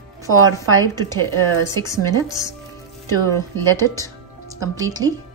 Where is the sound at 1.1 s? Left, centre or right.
Centre.